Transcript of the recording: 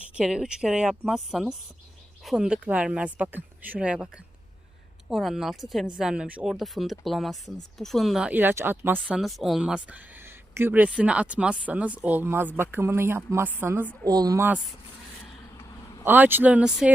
İki kere, üç kere yapmazsanız fındık vermez. Bakın şuraya bakın. Oranın altı temizlenmemiş. Orada fındık bulamazsınız. Bu fındığa ilaç atmazsanız olmaz. Gübresini atmazsanız olmaz. Bakımını yapmazsanız olmaz. Ağaçlarını